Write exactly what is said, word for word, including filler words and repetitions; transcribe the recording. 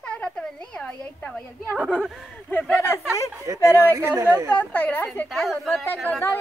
Cada rato venía y ahí estaba ahí el viejo. Pero sí, pero me causó tanta gracia que no tengo novio.